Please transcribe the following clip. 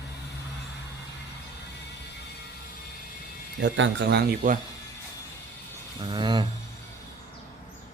เดี๋ยวตั้งข้างล่างดีกว่า